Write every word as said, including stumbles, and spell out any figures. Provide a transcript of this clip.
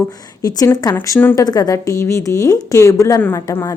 ఇచ్చిన కనెక్షన్ ఉంటుంది కదా టీవీది, కేబుల్ అనమాట మాది.